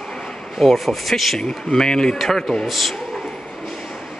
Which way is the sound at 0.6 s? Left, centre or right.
Centre.